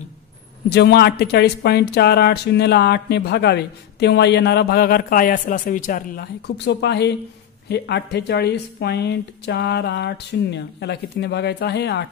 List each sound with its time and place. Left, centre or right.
0.7 s speech: left